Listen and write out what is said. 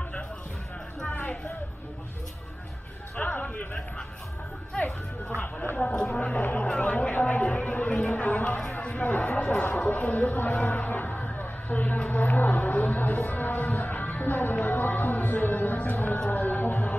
ประชาสัมพันธ์จากตลาดน้ำรถไฟอยู่ที่นี้นะคะตลาดนอกจากขอบพระคุณลูกค้าค่ะ ทางการค้าตลาดน้ำรถไฟทุกท่านที่มาในภาพชมเชียร์และให้กำลังใจพ่อค้า